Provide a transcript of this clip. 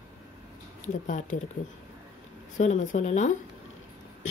இந்த பார்ட் இருக்குது. ஸோ நம்ம சொல்லலாம்.